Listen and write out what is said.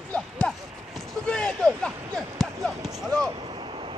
Là, là. Vite, là, viens, là, là. Alors.